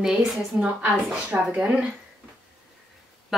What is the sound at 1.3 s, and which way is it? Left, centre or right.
Speech, right.